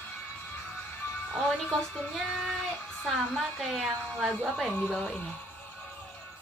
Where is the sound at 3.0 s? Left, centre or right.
Centre.